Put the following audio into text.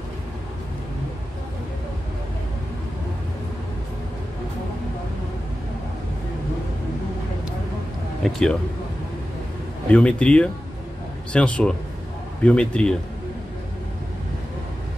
Aqui, ó. Biometria, sensor, biometria.